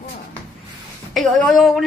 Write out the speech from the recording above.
哎呦呦呦！